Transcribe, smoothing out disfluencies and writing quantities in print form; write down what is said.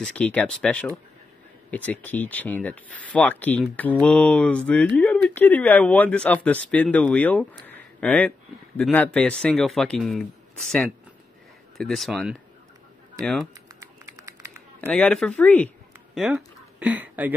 Is Keycap special. It's a keychain that fucking glows, dude. You gotta be kidding me. I won this off the spin the wheel, right? Did not pay a single fucking cent to this one, you know? And I got it for free, yeah? I